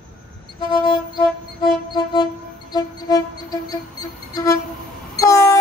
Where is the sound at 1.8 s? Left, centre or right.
Centre.